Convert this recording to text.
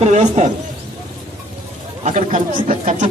వేస్తారు. అక్కడ ఖచ్చితంగా.